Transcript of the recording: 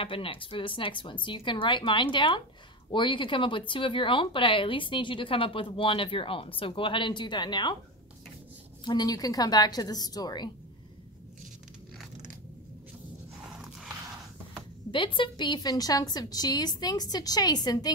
Happen next for this next one. So you can write mine down, or you could come up with two of your own, but I at least need you to come up with one of your own. So go ahead and do that now, and then you can come back to the story. Bits of beef and chunks of cheese, things to chase and things